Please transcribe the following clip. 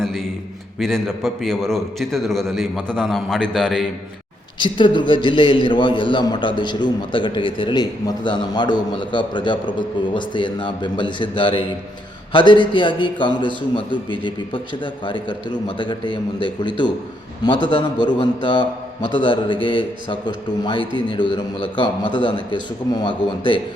ವೀರೇಂದ್ರ ಪಪ್ಪಿಯವರು ಚಿತ್ರದುರ್ಗದಲ್ಲಿ ಮತದಾನ ಮಾಡಿದ್ದಾರೆ. ಚಿತ್ರದುರ್ಗ ಜಿಲ್ಲೆಯಲ್ಲಿರುವ ಎಲ್ಲ ಮಠಾಧೀಶರು ಮತಗಟ್ಟೆಗೆ ತೆರಳಿ ಮತದಾನ ಮಾಡುವ ಮೂಲಕ ಪ್ರಜಾಪ್ರಭುತ್ವ ವ್ಯವಸ್ಥೆಯನ್ನು ಬೆಂಬಲಿಸಿದ್ದಾರೆ. ಅದೇ ರೀತಿಯಾಗಿ ಕಾಂಗ್ರೆಸ್ಸು ಮತ್ತು ಬಿಜೆಪಿ ಪಕ್ಷದ ಕಾರ್ಯಕರ್ತರು ಮತಗಟ್ಟೆಯ ಮುಂದೆ ಕುಳಿತು ಮತದಾನ ಬರುವಂಥ ಮತದಾರರಿಗೆ ಸಾಕಷ್ಟು ಮಾಹಿತಿ ನೀಡುವುದರ ಮೂಲಕ ಮತದಾನಕ್ಕೆ ಸುಗಮವಾಗುವಂತೆ.